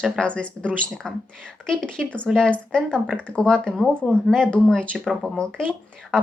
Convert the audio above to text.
Фразу із підручника. Такий підхід дозволяє студентам практикувати мову, не думаючи про помилки, а